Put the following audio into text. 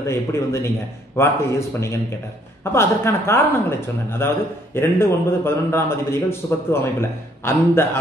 எப்படி வந்து நீங்க வார்த்தையை யூஸ் பண்ணீங்கன்னு கேட்டார். அப்ப அதற்கான காரணங்களை சொன்னேன். அதாவது 2, 9, 11ஆம் அதிபதிகள் சுபத்துவ அமைப்புல அந்த